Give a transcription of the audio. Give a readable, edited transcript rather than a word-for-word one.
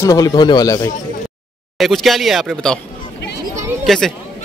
होली होने वाला है भाई। कुछ क्या लिया है आपने बताओ कैसे?